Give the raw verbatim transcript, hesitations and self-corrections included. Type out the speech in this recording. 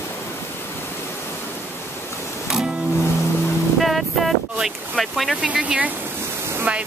Da, da, like my pointer finger here, my